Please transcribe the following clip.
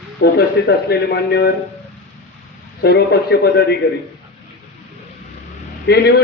उपस्थित असलेले मान्यवर, सर्व पक्ष पदाधिकारी, ही निवडणूक.